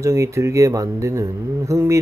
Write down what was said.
감정이 들게 만드는 흥미.